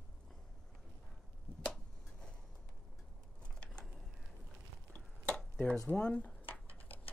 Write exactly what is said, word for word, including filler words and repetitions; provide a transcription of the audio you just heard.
There's one.